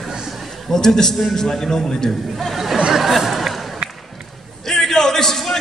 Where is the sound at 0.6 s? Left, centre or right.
Centre.